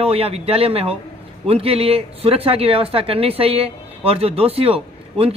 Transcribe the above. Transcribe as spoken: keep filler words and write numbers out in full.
हो या विद्यालय में हो, उनके लिए सुरक्षा की व्यवस्था करनी चाहिए और जो दोषी हो उनके।